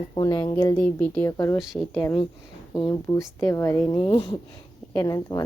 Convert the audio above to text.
কোন অ্যাঙ্গেল দিয়ে ভিডিও করবো সেটা আমি বুঝতে পারিনি। কেন তোমার।